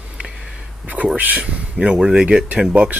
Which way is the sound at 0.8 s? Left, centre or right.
Right.